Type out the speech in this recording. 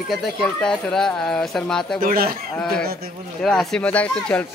Cricket खेलता है, थोड़ा शर्माता है, थोड़ा हंसी मजाक तो चलता।